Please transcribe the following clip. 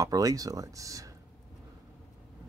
Properly, so let's.